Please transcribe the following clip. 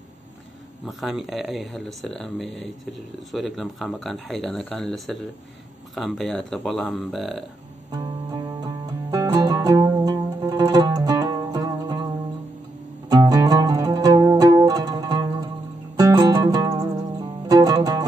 مەقامی ئای ئای هەر لەسەر ئەمەیە. ئیتر زۆرێک لە مقامەکان حەیرانەکان لەسەر مقام بەیاتە، بەڵام بە.